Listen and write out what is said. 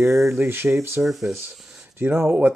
Weirdly shaped surface. Do you know what